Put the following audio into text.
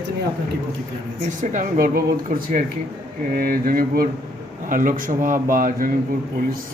নিয়ে আপনার কি প্রতিক্রিয়া রয়েছে? নিশ্চয়ই আমি গর্ববোধ করছি আর কি। জঙ্গিপুর লোকসভা বা জঙ্গিপুর পুলিশ।